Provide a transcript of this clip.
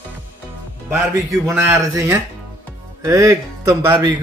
Barbecue बनाएर चाहिँ यहाँ एकदम बार्बिक्यू।